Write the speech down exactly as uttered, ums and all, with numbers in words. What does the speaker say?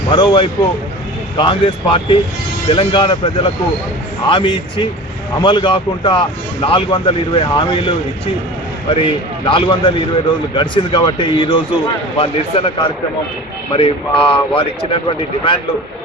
మరోవైపు కాంగ్రెస్ పార్టీ తెలంగాణ ప్రజలకు హామీ ఇచ్చి అమలు కాకుండా నాలుగు వందల ఇరవై హామీలు ఇచ్చి మరి నాలుగు వందల ఇరవై రోజులు గడిచింది కాబట్టి ఈరోజు మా నిరసన కార్యక్రమం మరి వారు ఇచ్చినటువంటి డిమాండ్లు.